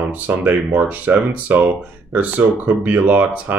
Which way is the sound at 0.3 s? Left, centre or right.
Right.